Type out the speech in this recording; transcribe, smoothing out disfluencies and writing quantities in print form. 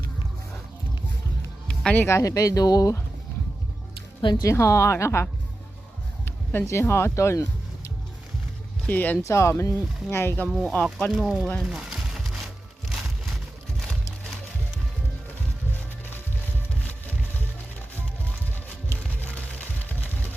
อันนี้ก็สิไปดู เพิ่นสิห่อนะคะ เพิ่นสิห่อต้น ที่อันช่อมันใหญ่กว่าหมู่ออกก่อนหมู่ว่าซั่นเนาะ